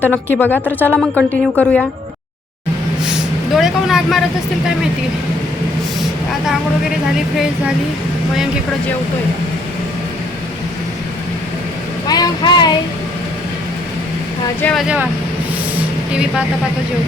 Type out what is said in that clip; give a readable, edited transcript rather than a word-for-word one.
तर नक्की बघा. तर चला मग कंटिन्यू करूया. डोळे काहून आग मारत असतील काय माहिती. आता आंघोळ वगैरे झाली, फ्रेश झाली. मयंक इकडं जेवतोय. मयंक, हाय. हा, जेवा जेवा. TV पाहता पाहता जेवतो.